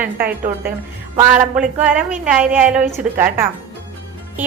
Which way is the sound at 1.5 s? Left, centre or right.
Centre.